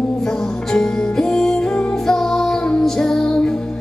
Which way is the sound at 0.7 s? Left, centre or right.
Centre.